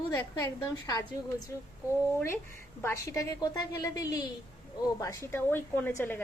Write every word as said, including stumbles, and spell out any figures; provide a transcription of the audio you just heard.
দেখো একদম সাজু গুজু করে বাসিটাকে কোথায় ফেলে দিলি? ও বাসিটা ওই কোণে চলে গেল।